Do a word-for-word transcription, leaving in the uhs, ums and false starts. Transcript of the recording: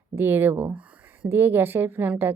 দিয়ে দেবো। দিয়ে গ্যাসের ফ্লেমটা।